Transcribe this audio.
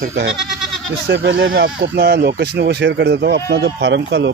सकता है। इससे पहले मैं आपको अपना लोकेशन वो शेयर कर देता हूँ। अपना जो फार्म का।